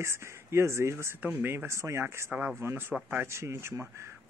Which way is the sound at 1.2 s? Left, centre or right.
Right.